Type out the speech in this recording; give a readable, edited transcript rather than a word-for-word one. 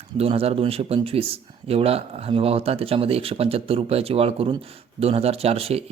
2225 एवढा हमीभाव होता. त्याच्यामध्ये 175 रुपयाची वाढ करून 2400.